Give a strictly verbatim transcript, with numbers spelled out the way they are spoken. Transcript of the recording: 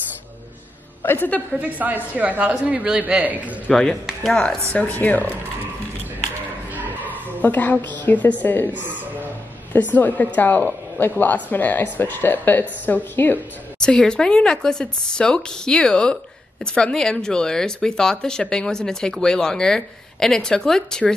It's like the perfect size too. I thought it was gonna be really big. Do you like it? Yeah, it's so cute. Look at how cute this is. This is what we picked out like last minute. I switched it, but it's so cute. So here's my new necklace. It's so cute. It's from the M Jewelers. We thought the shipping was gonna take way longer, and it took like two or